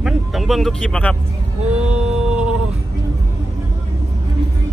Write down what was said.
มันต้องเบิ่งทุกคลิปอะครับ โอ้